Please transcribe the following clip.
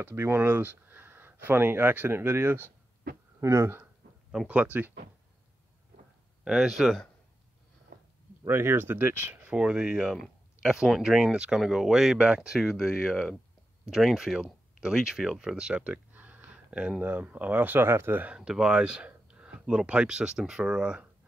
To be one of those funny accident videos. Who knows? I'm klutzy. And it's right here's the ditch for the effluent drain that's going to go way back to the drain field, the leach field for the septic. And I also have to devise a little pipe system for